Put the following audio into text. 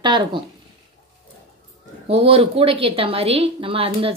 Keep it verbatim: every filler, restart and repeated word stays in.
இருக்கும். ஒவ்வொரு கூடைக்கு ஏற்ற மாதிரி நம்ம அந்த.